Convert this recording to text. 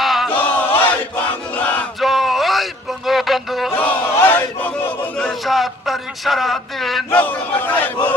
জয় বাংলা, জয় বঙ্গবন্ধু, জয় বঙ্গবন্ধু। 7 তারিখ সারা দিন।